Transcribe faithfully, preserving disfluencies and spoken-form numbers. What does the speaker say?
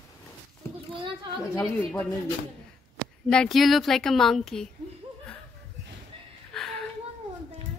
तुम कुछ बोलना चाहोगे? That you look like a monkey.